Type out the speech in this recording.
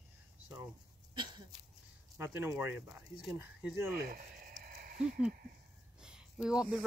So nothing to worry about. He's gonna live. We won't be.